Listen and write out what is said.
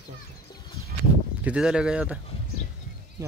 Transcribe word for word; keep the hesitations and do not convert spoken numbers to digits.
किती झाले काय आता?